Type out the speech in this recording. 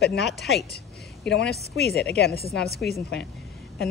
But not tight. You don't want to squeeze it. Again, this is not a squeezing plant. And